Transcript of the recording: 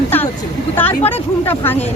তারপরে ঘুমটা ভাঙে।